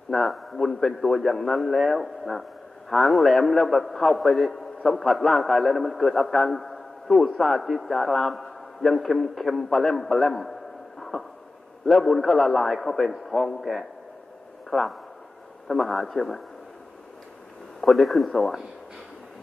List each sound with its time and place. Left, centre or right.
0.1 s a man's voice: centre
11.0 s a sound: centre
11.8 s a man's voice: centre
17.7 s a man's voice: centre